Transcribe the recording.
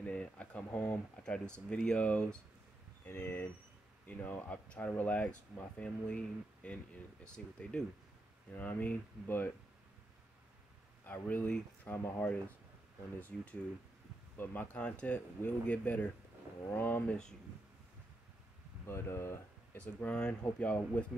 And then I come home, I try to do some videos, and then, you know, I try to relax with my family and see what they do. You know what I mean? But I really try my hardest on this YouTube. But my content will get better, promise you. But it's a grind. Hope y'all with me.